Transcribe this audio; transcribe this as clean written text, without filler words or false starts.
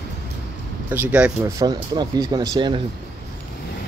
There's a guy from the front. I don't know if he's going to say anything.